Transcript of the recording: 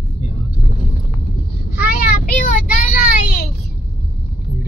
हाँ, यहाँ पे होता है।